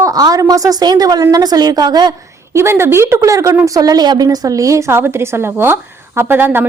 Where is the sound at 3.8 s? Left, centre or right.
Right.